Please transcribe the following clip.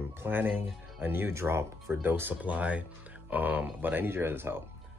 Planning a new drop for Doe Supply, but I need your guys' help.